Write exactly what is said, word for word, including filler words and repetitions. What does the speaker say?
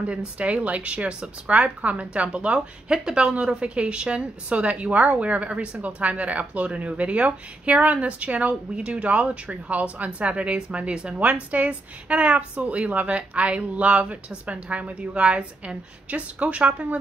And stay, like, share, subscribe, comment down below, hit the bell notification so that you are aware of every single time that I upload a new video. Here on this channel, we do Dollar Tree hauls on Saturdays, Mondays, and Wednesdays, and I absolutely love it. I love to spend time with you guys and just go shopping with